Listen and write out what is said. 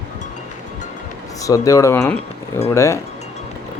ശ്രദ്ധയോടെ വേണം ഇവിടെ.